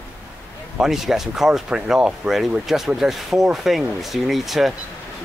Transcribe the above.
I need to get some cards printed off, really, with those four things you need to.